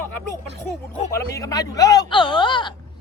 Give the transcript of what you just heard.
กับลูกมันคู่บุญคู่บารมีกันมาอยู่แล้ว เออ